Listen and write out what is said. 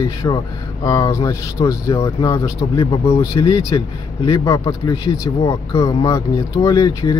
Еще, значит, что сделать? Надо, чтобы либо был усилитель, либо подключить его к магнитоле через